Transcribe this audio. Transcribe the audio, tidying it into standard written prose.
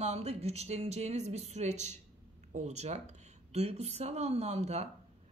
Anlamda güçleneceğiniz bir süreç olacak. Duygusal anlamda.